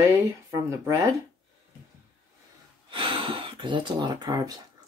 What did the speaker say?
From the bread, because that's a lot of carbs.